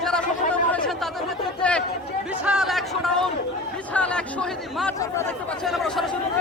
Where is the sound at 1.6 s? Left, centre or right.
Centre.